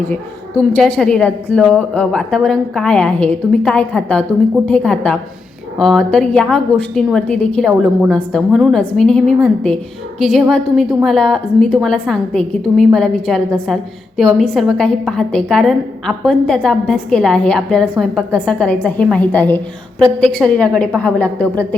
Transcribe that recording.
तुमच्या शरीरातलं वातावरण काय आहे, तुम्ही काय खाता, तुम्ही कुठे खाता, तर या गोष्टींवरती देखील अवलंबून असतं. म्हणूनच मी नेहमी म्हणते की जेव्हा मी तुम्हाला सांगते की तुम्ही मला विचारत असाल तेव्हा मी सर्व काही पाहते, कारण आपण त्याचा अभ्यास केला आहे, आपल्याला स्वयंपाक कसा करायचा हे माहीत आहे. प्रत्येक शरीराकडे पाहावं लागतं, प्रत्येक.